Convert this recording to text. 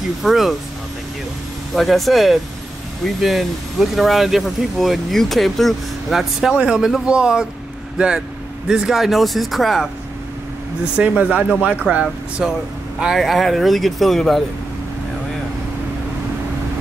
You, for reals. Oh, thank you. Like I said, we've been looking around at different people, and you came through. And I'm telling him in the vlog that this guy knows his craft the same as I know my craft. So I had a really good feeling about it. Hell yeah.